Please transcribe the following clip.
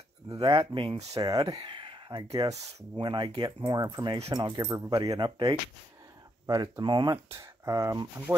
That being said, I guess when I get more information, I'll give everybody an update. But at the moment, I'm going